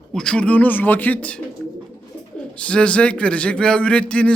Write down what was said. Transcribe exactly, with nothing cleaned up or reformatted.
Uçurduğunuz vakit size zevk verecek veya ürettiğiniz